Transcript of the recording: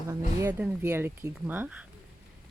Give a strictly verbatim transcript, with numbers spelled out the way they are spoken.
Jeden wielki gmach.